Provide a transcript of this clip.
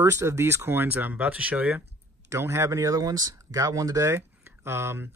First of these coins that I'm about to show you, don't have any other ones. Got one today.